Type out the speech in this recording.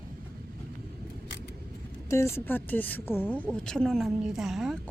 댄스 파티 수국 5,000원 합니다.